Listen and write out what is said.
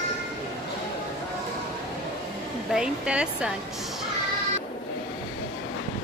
Bem interessante.